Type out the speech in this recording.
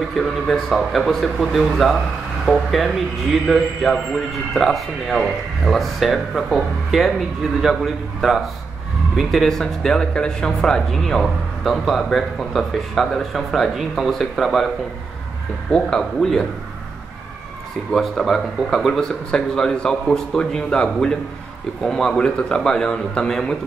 Biqueira universal? É você poder usar qualquer medida de agulha de traço nela. Ela serve para qualquer medida de agulha de traço. E o interessante dela é que ela é chanfradinha, ó, tanto a aberta quanto a fechada, ela é chanfradinha. Então você que trabalha com pouca agulha, se gosta de trabalhar com pouca agulha, você consegue visualizar o curso todinho da agulha e como a agulha está trabalhando. E também é muito